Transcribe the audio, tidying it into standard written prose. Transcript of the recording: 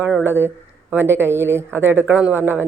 ഉള്ളത് അവന്റെ കയ്യിൽ. അതെടുക്കണമെന്ന് പറഞ്ഞ് അവൻ.